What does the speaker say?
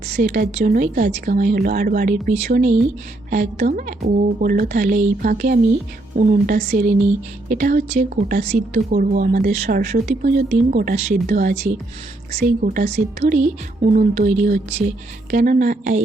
সেটার জন্যই কাজ কামাই হলো। আর বাড়ির পিছনেই একদম ও বলল তাহলে এই ফাঁকে আমি উনুনটা সেরে নিই। এটা হচ্ছে গোটা সিদ্ধ করব, আমাদের সরস্বতী পুজোর দিন গোটা সিদ্ধ আছে, সেই গোটা সিদ্ধরই উনুন তৈরি হচ্ছে। কেননা।